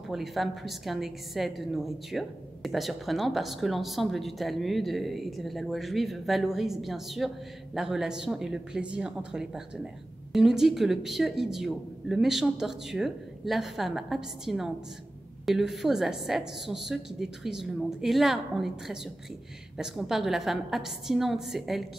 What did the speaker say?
Pour les femmes plus qu'un excès de nourriture. C'est pas surprenant parce que l'ensemble du Talmud et de la loi juive valorise bien sûr la relation et le plaisir entre les partenaires. Il nous dit que le pieux idiot, le méchant tortueux, la femme abstinente et le faux ascète sont ceux qui détruisent le monde. Et là, on est très surpris, parce qu'on parle de la femme abstinente, c'est elle qui